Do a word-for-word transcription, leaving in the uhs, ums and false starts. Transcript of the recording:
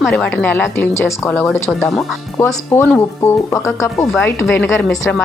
మరి వాటిని ఎలా క్లీన్ చేసుకోవాలో కూడా చూద్దాము. ఓ స్పూన్ ఉప్పు, ఒక cup white vinegar మిశ్రమాన్ని.